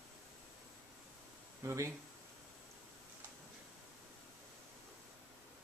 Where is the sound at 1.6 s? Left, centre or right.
Right.